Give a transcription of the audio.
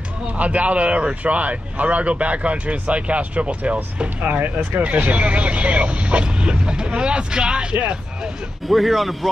I doubt I'd ever try. I'd rather go backcountry and sight cast triple tails. All right, let's go fishing. That's Scott. Yeah. We're here on the